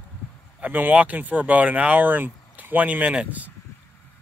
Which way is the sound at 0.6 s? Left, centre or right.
Right.